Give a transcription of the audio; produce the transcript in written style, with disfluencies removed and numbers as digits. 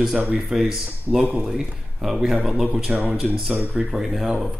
That we face locally. We have a local challenge in Sutter Creek right now of